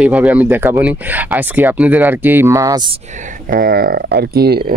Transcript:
এইভাবে আমি দেখাবো নি। আজকে আপনাদের আর কি এই মাছ আর কি।